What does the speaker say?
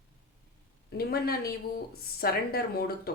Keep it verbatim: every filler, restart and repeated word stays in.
ನಿಮ್ಮನ್ನು ನೀವು ಸರೆಂಡರ್ ಮೋಡಿಗೆ.